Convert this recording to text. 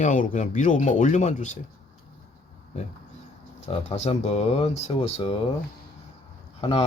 방향으로 그냥 밀어 올려만 주세요. 네. 자, 다시 한번 세워서 하나.